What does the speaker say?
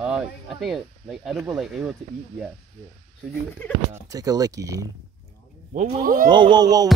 I think it, like edible, like able to eat. Yes. Yeah. Should you? No. Take a lick, Eugene. Whoa, whoa, whoa, whoa, whoa, whoa.